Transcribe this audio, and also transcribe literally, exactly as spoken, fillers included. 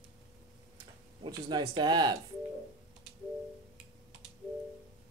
Which is nice to have.